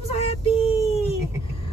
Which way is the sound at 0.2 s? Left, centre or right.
Centre.